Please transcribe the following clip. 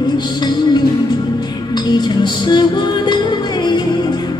生命里，你将是我的唯一。